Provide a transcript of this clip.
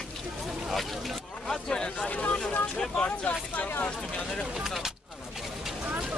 Չէ, բարձրաստիճան պաշտոնյաները։